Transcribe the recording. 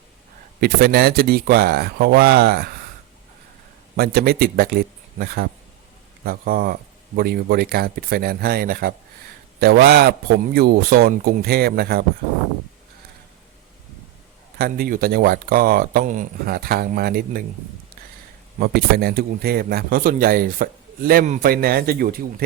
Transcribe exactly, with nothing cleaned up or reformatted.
ปิดไฟแนนซ์จะดีกว่า เพราะว่า มันจะไม่ติดแบ็คลิสต์นะครับ แล้วก็บริบริการปิดไฟแนนซ์ให้นะครับ แต่ว่าผมอยู่โซนกรุงเทพนะครับ ท่านที่อยู่ต่างจังหวัดก็ต้องหาทางมานิดนึง มาปิดไฟแนนซ์ที่กรุงเทพนะ เพราะส่วนใหญ่เล่มไฟแนนซ์จะอยู่ที่กรุงเทพ